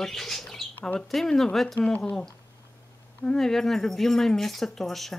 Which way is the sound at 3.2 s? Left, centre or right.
Centre.